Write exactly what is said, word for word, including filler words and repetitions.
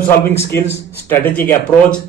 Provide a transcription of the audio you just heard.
Solving skills, strategic approach.